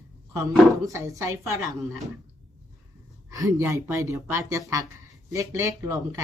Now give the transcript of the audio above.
ของสงสัยไซส์ฝรั่งนะ ใหญ่ไปเดี๋ยวป้าจะถักเล็กๆลงค่ะ